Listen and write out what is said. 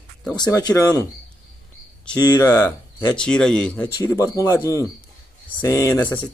Então você vai tirando. Tira, retira aí, retira e bota para um ladinho, sem necessidade.